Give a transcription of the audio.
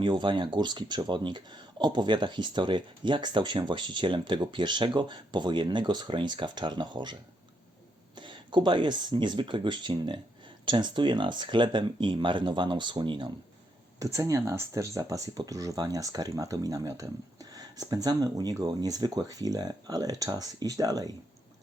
Umiłowania górski przewodnik opowiada historię, jak stał się właścicielem tego pierwszego powojennego schroniska w Czarnohorze. Kuba jest niezwykle gościnny. Częstuje nas chlebem i marynowaną słoniną. Docenia nas też za pasję podróżowania z karimatą i namiotem. Spędzamy u niego niezwykłe chwile, ale czas iść dalej.